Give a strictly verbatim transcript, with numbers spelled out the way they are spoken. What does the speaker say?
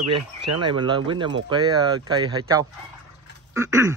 Sáng nay mình lên với một cái cây hải châu.